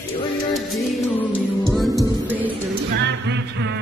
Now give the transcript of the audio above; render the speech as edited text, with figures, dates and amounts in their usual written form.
You're not the only one who faces.